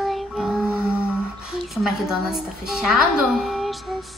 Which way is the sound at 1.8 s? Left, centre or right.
Centre.